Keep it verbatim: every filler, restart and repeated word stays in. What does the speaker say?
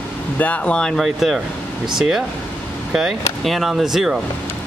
That line right there, you see it? Okay, and on the zero.